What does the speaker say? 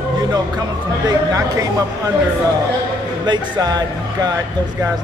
You know, coming from Dayton, I came up under Lakeside and those guys.